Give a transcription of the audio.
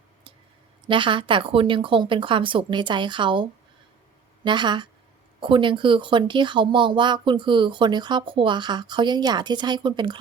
นะคะ แต่คุณยังคงเป็นความสุขในใจเขา นะคะ คุณยังคือคนที่เขามองว่าคุณคือคนในครอบครัวค่ะ เขายังอยากที่จะให้คุณเป็น